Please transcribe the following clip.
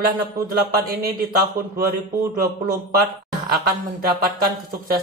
1968 ini di tahun 2024 akan mendapatkan kesuksesan.